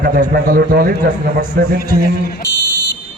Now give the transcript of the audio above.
একাদশ ব্যাঙ্গালোর দলের jersey number 17।